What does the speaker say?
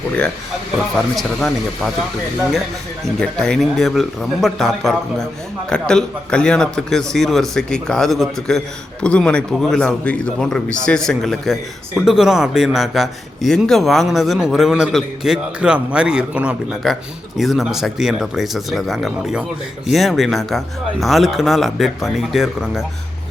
கூடிய ஒரு ஃபர்னிச்சரை தான் நீங்கள் பார்த்துக்கிட்டு இருக்கீங்க. இங்கே டைனிங் டேபிள் ரொம்ப டாப்பாக இருக்குங்க. கட்டல் கல்யாணத்துக்கு, சீர்வரிசைக்கு, காதுகுத்துக்கு, புதுமனை புகுவிழாவுக்கு, இது போன்ற விசேஷங்களுக்கு கொடுக்குறோம் அப்படின்னாக்கா எங்கே வாங்கினதுன்னு உறவினர்கள் கேட்குற மாதிரி இருக்கணும் அப்படின்னாக்கா இது நம்ம சக்தி என்டர்பிரைசஸில் தாங்க முடியும். ஏன் அப்படின்னாக்கா நாளுக்கு நாள் அப்டேட் பண்ணிக்கிட்டே இருக்கிறோங்க.